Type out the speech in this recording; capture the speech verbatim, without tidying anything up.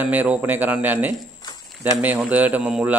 මේ රෝපණය කරන්න යන්නේ. දැන් මේ හොඳටම මුල්.